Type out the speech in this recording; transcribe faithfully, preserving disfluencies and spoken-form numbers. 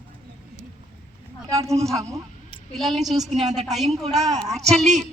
మాట్లాడుతుంటాము. పిల్లల్ని చూసుకునేంత టైం కూడా యాక్చువల్లీ.